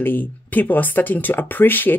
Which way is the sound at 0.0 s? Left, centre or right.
Left.